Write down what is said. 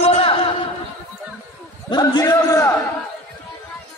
మనం జీరో.